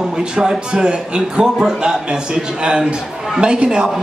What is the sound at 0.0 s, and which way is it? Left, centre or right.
A man's voice, centre.